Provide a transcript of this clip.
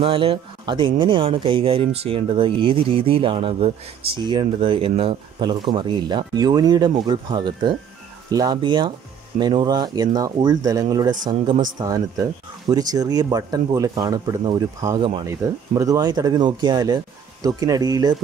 എന്നാൽ അതെങ്ങനെയാണ് കൈകാര്യം ചെയ്യേണ്ടത്, ഏത് രീതിയിലാണത് ചെയ്യേണ്ടത് എന്ന് പലർക്കും അറിയില്ല. യോനിയുടെ മുകൾ ഭാഗത്ത് ലാബിയ മെനോറ എന്ന ഉൾദലങ്ങളുടെ സംഗമ സ്ഥാനത്ത് ഒരു ചെറിയ ബട്ടൺ പോലെ കാണപ്പെടുന്ന ഒരു ഭാഗമാണിത്. മൃദുവായി തടവി നോക്കിയാൽ ത്വക്കിനടിയിൽ